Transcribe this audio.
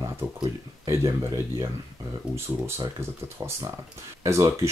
Hogy egy ember egy ilyen ujjszúró szerkezetet használ. Ez a kis